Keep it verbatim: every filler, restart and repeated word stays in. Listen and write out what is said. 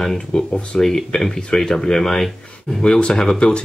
And obviously M P three W M A. We also have a built-in